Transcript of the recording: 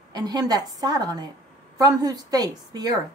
and him that sat on it, from whose face the earth